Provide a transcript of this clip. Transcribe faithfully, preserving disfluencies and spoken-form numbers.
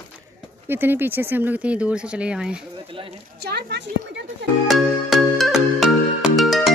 इतने पीछे से हम लोग इतनी दूर से चले आए हैं। चार पाँच किलोमीटर तो।